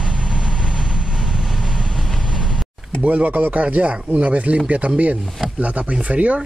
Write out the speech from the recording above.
Vuelvo a colocar ya, una vez limpia también, la tapa inferior.